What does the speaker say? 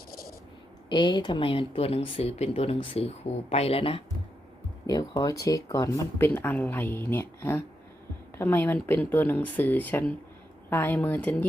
เอ๊ะทำไมมันตัวหนังสือเป็นตัวหนังสือครูไปแล้วนะ เดี๋ยวขอเช็คก่อนมันเป็นอะไรเนี่ยฮะ ทำไมมันเป็นตัวหนังสือฉัน ลายมือฉัน